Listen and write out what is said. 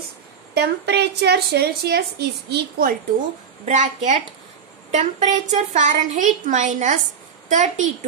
Temperature Celsius is equal to bracket temperature Fahrenheit minus 32.